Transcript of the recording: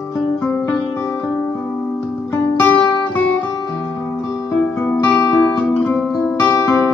(no speech)